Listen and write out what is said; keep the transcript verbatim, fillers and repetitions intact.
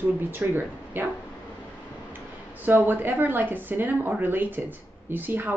Will be triggered, yeah? So whatever, like a synonym or related, you see how.